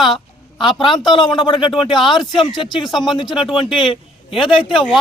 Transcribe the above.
ఆ ప్రాంతంలో ఉండబడేటటువంటి ఆర్సీఎం చర్చికి సంబంధించినటువంటి ఏదైతే